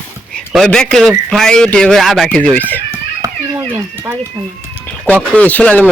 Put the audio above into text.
ওই bag KG প্রায় আধা কেজি হয়েছে। কি মুরগি আনছে? পাকিস্তানি? কক সোনালি।